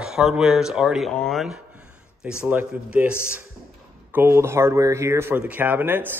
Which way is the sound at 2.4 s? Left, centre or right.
Right.